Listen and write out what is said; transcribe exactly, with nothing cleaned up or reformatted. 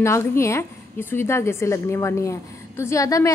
नागी हैं, ये सुई धागे से लगने वाले हैं। तो ज़्यादा मैं।